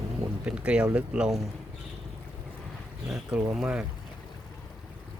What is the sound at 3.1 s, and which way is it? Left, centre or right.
Speech, centre.